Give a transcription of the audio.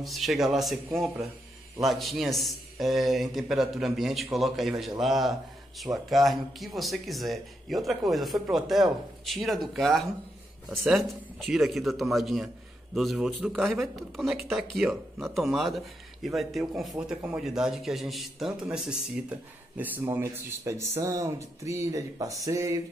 Você chega lá, você compra latinhas em temperatura ambiente, coloca aí, vai gelar sua carne, o que você quiser. E outra coisa, foi pro hotel, tira do carro, tá certo? Tira aqui da tomadinha 12 volts do carro e vai conectar aqui, ó, na tomada, e vai ter o conforto e a comodidade que a gente tanto necessita nesses momentos de expedição, de trilha, de passeio.